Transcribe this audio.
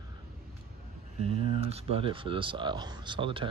Yeah, that's about it for this aisle. I saw the tag.